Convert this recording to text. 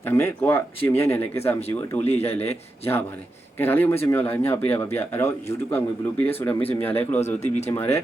ဒါပေမဲ့ကိုကရှည်မရိုက်နိုင်တဲ့ကိစ္စမရှိဘူး၊အတိုလေးရိုက်လဲရပါတယ်ကဲဒါလေးကိုမိတ်ဆွေများလာမျှပေးရပါဗျ။အဲ့တော့ YouTube ကငွေဘယ်လိုပေးလဲဆိုတော့မိတ်ဆွေများလည်းခုလို့ဆိုသိပြီးထင်ပါတယ်။